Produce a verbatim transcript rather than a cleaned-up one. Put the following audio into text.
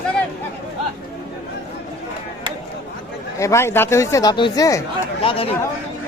এ ভাই, দাঁতে হয়েছে? দাঁতে হয়েছে?